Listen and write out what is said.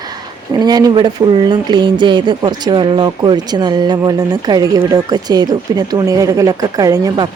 അങ്ങനെ ഞാനിവിടെ ഫുള്ളും ക്ലീൻ ചെയ്ത് കുറച്ച് വെള്ളമൊക്കെ ഒഴിച്ച് നല്ലപോലെ ഒന്ന് കഴുകി വിടുകയൊക്കെ ചെയ്തു. പിന്നെ തുണി കഴുകലൊക്കെ കഴിഞ്ഞ്.